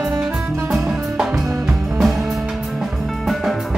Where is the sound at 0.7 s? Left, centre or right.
Centre.